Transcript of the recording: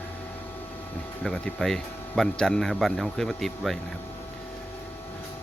นี่แล้วก็ที่ไปบ้านจันทน์นะครับบ้านที่เราเคยมาติดไว้นะครับ